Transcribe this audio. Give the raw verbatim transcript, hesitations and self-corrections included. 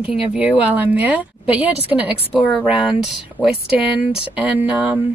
Thinking of you while I'm there. But yeah, just gonna explore around West End and um,